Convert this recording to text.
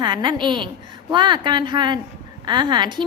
หารนั่นเอง ว่าการทานอาหารที่